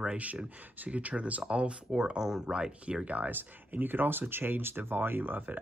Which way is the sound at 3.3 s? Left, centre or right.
Right.